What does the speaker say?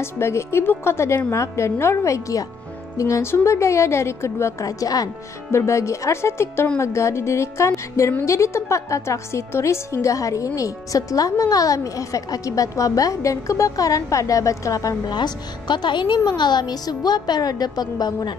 Sebagai ibu kota Denmark dan Norwegia. Dengan sumber daya dari kedua kerajaan, berbagai arsitektur megah didirikan dan menjadi tempat atraksi turis hingga hari ini. Setelah mengalami efek akibat wabah dan kebakaran pada abad ke-18, kota ini mengalami sebuah periode pembangunan.